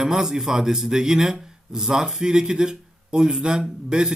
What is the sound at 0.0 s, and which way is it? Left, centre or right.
Speech, centre.